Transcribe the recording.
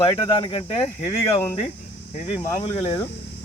బయట దానికంటే హెవీగా ఉంది, హెవీ మామూలుగా లేదు.